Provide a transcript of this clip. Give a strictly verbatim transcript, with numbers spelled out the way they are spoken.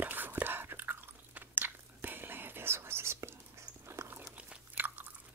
Pra furar bem leve as suas espinhas.